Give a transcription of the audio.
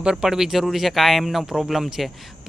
ખબર પડવી જરૂરી છે કે આ એમનો પ્રોબ્લેમ છે.